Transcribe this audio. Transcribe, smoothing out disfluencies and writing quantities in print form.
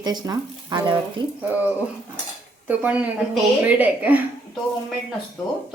तेच ना आल्यावरती. हो, तो पण होममेड आहे का? तो होममेड नसतो.